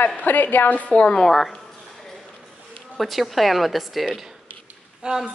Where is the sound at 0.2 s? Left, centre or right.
Left.